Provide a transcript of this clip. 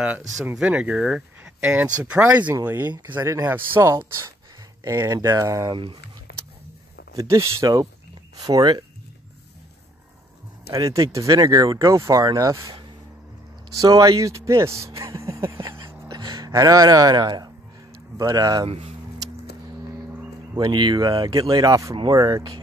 Some vinegar, and surprisingly, because I didn't have salt and the dish soap for it, I didn't think the vinegar would go far enough, so I used piss. I know. But when you get laid off from work